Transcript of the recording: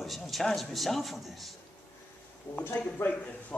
I challenged myself on this. Well, we'll take a break then.